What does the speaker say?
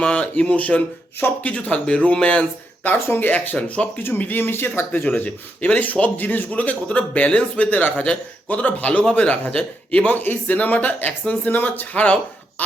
Emotion সব কিছু থাকবে, রোম্যান্স, তার সঙ্গে অ্যাকশন, সব কিছু মিলিয়ে মিশিয়ে থাকতে চলেছে। এবার এই সব জিনিসগুলোকে কতটা ব্যালেন্স ওয়েতে রাখা যায়, কতটা ভালোভাবে রাখা যায়, এবং এই সিনেমাটা অ্যাকশন সিনেমা ছাড়াও।